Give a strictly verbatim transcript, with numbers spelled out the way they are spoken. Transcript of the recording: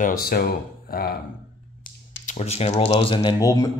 So, um, we're just gonna roll those, and then we'll.